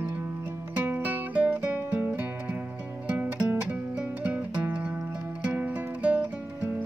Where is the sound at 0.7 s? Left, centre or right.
Right.